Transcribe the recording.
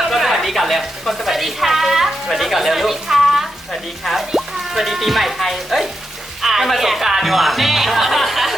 ก็สวัสดีก่อนเร็วทุกคนสวัสดี ครับ สวัสดีก่อนเร็วลูก สวัสดีครับ สวัสดีครับ สวัสดีปีใหม่ไทย เอ้ย ไม่มาสงกรานต์ดีกว่า แม่